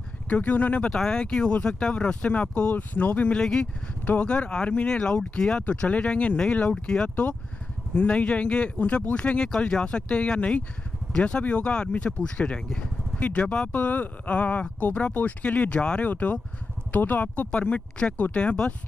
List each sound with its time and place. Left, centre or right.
0.3 s speech: left
0.8 s speech: centre
3.3 s speech: centre